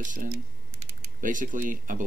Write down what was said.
This in. Basically, I